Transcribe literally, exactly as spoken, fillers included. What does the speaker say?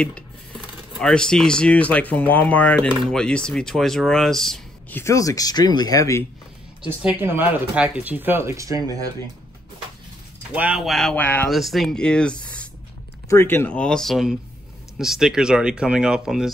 R Cs used like from Walmart and what used to be Toys R Us. He feels extremely heavy. Just taking him out of the package, he felt extremely heavy. Wow, wow, wow. This thing is freaking awesome. The sticker's already coming off on this.